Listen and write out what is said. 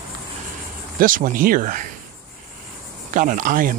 This one here got an eye in